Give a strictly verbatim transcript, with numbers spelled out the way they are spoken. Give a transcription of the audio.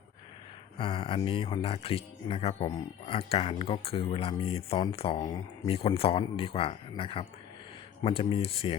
อ่าอันนี้ Honda Click นะครับผมอาการก็คือเวลามีซ้อน สอง มีคนซ้อนดีกว่านะครับ มันจะมีเสียง